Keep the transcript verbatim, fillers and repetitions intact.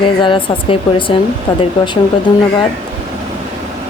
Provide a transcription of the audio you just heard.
যারা সাবস্ক্রাইব করেছেন তাদেরকে অসংখ্য ধন্যবাদ।